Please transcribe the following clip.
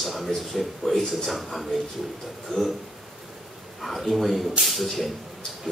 是阿美族，所以我一直唱阿美族的歌啊，因为之前。